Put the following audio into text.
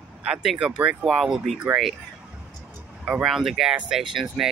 I think a brick wall would be great around the gas stations, maybe.